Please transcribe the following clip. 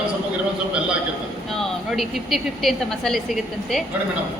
ಸೊಪ್ಪು, ಗಿರ್ಮನ್ ಸೊಪ್ಪು ಎಲ್ಲ ಹಾಕಿರ್ತಾರೆ. ನೋಡಿ, 50-50 ಅಂತ ಮಸಾಲೆ ಸಿಗುತ್ತಂತೆ. ನೋಡಿ ಮೇಡಮ್.